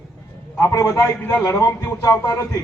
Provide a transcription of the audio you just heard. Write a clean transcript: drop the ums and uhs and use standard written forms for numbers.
આપણે બધા એકબીજા લડવામાંથી ઊંચા આવતા નથી.